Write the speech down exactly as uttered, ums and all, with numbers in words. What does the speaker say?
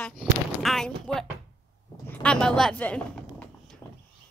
I'm what? I'm eleven.